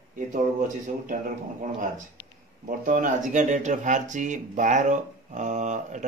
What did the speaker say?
ଏ ତଳକୁ ଅଛି ସବୁ ଟେଣ୍ଡର କ'ଣ କ'ଣ ବାହାରିଛି। ବର୍ତ୍ତମାନ ଆଜିକା ଡେଟ୍ରେ ବାହାରିଛି 12 ଏଟା।